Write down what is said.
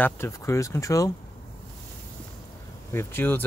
Adaptive cruise control. We have dual